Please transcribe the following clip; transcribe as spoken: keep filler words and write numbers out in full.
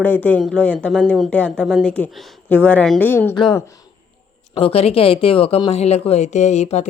అయితే ఇంట్లో ఎంతమంది ఉంటే అంతమందికి ఇవ్వరండి. ఇంట్లో ఒకరికి అయితే ఒక మహిళకు అయితే ఈ పథకం.